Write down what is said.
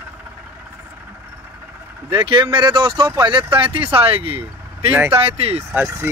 देखिए मेरे दोस्तों, पहले 33 आएगी, 3 33। 80।